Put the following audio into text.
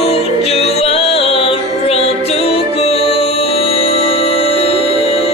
Jua ratuku.